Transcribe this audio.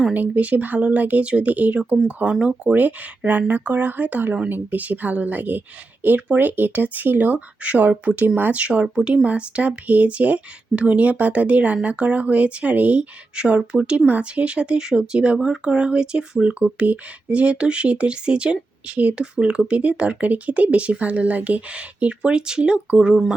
অনেক বেশি ভালো লাগে। যদি এইরকম ঘন করে রান্না করা হয় তাহলে অনেক বেশি ভালো লাগে। এরপরে এটা ছিল সরপুঁটি মাছ। সরপুঁটি মাছটা ভেজে ধনিয়া পাতা দিয়ে রান্না করা হয়েছে। আর এই সরপুঁটি মাছের সাথে সবজি ব্যবহার করা হয়েছে ফুলকপি। যেহেতু শীতের সিজন, সেহেতু ফুলকপি দিয়ে তরকারি খেতেই বেশি ভালো লাগে। এরপরে ছিল গরুর মাংস।